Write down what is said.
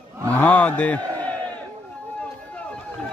Mahadev.